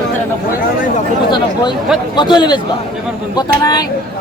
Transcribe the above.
95, কত হলে বেচবা? কথা নাই।